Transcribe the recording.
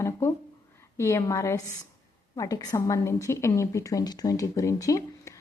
మనకు EMRS వాటికి సంబంధించి NEP 2020 గురించి.